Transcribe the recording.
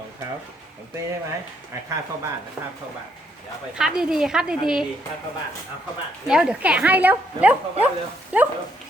ของเขาของเต้ใช่ไหมอ่ะคาบเข้าบ้านนะคาบเข้าบ้านเดี๋ยวเอาไป ครับดีๆครับดี คาบเข้าบ้านเอาเข้าบ้าน ๆเร็วเดี๋ยวแกะให้เร็วเร็วเร็วเร็ว